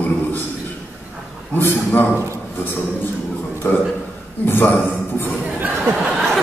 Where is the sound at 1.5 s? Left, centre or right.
Left.